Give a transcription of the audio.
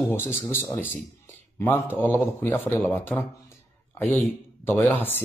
Hoose iskaga soconaysay. Maanta oo 2024 ayay dabaylaha.